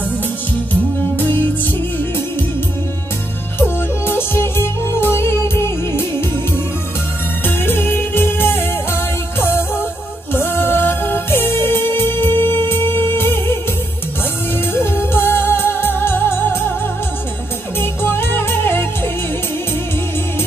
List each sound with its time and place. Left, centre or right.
3.5 s music: left
7.4 s music: left
14.7 s music: left
17.7 s music: left